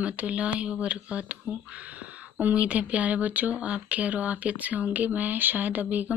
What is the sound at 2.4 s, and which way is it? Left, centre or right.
Speech, right.